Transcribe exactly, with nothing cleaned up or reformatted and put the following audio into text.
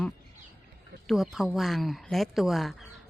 ตัวภวังค์และตัว